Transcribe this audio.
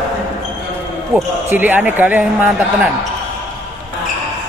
Wah, cilikane galih mantap tenan.